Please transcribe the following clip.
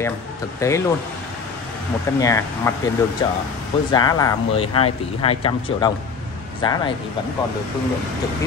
Em thực tế luôn. Một căn nhà mặt tiền đường chợ với giá là 12 tỷ 200 triệu đồng. Giá này thì vẫn còn được thương lượng trực tiếp.